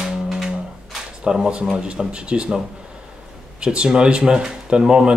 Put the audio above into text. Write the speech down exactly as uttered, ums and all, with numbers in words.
Star mocno gdzieś tam przycisnął. Przetrzymaliśmy ten moment.